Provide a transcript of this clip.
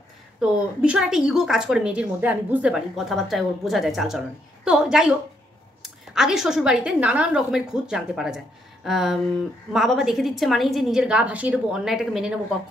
তো ভীষণ একটা ইগো কাজ করে মেয়েটির মধ্যে, আমি বুঝতে পারি, কথাবার্তায় ওর বোঝা যায় চালচলনে। তো যাই হোক, আগের শ্বশুরবাড়িতে নানান রকমের খুঁত জানতে পারা যায়। মা বাবা দেখে দিচ্ছে মানেই যে নিজের গা ভাসিয়ে দেবো, অন্যায়টাকে মেনে নেবো।